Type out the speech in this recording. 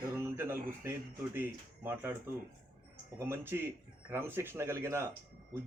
ఎవరైనా ఉంటే నలుగురు స్నేహితులతోటి మాట్లాడుతూ ఒక మంచి క్రమశిక్షణ కలిగిన.